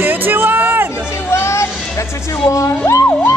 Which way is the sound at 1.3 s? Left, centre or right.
Left.